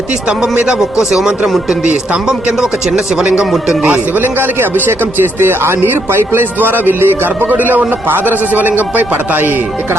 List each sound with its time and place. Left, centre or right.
0.8 s speech: centre
3.8 s speech: right
7.5 s a man's voice: right